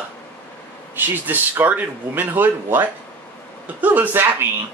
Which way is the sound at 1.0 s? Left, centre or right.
Right.